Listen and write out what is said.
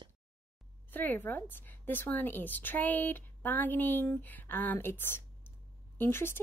Three of Rods. This one is trade, bargaining. It's interesting.